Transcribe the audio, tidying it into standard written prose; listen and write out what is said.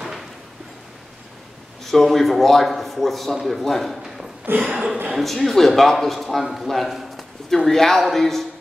So we've arrived at the fourth Sunday of Lent. And it's usually about this time of Lent that the realities